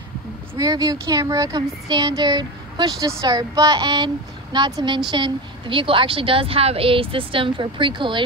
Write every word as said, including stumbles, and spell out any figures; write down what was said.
Rear view camera comes standard, push to start button. Not to mention, the vehicle actually does have a system for pre-collision.